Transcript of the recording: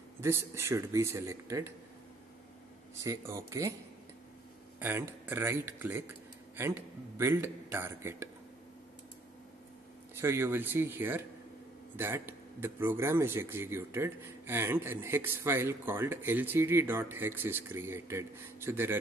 This should be selected. Say OK and right click and build target. So you will see here that the program is executed and an hex file called lcd.hex is created. So there are